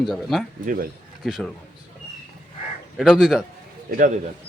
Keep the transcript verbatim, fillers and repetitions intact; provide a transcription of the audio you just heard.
যাবে না? জি ভাই। কিশোরগঞ্জ। এটাও দুই দাঁত? এটা দুই দাঁত।